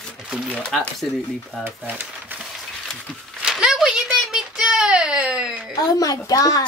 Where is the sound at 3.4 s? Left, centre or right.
Centre.